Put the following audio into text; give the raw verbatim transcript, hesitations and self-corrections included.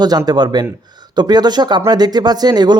জানতে পারবেন। তো প্রিয় দর্শক, আপনারা দেখতে পাচ্ছেন এগুলো।